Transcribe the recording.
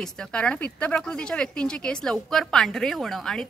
दिसतं, कारण पित्त प्रकृतीच्या व्यक्तींचे केस लवकर पांढरे होणं आणि